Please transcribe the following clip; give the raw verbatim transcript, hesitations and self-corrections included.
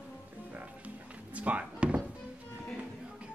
That. It's fine.